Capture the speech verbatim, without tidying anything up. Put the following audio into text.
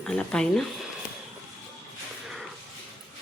అలా పైన.